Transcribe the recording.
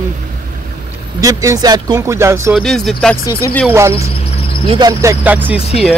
Deep inside Kunkujang. So this is the taxis. If you want, you can take taxis here.